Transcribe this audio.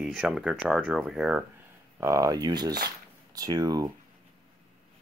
Schumacher charger over here uses to.